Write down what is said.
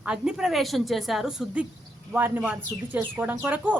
అగ్నిప్రవేశం చేశారు. వారిని వారు శుద్ధి చేసుకోవడం కొరకు.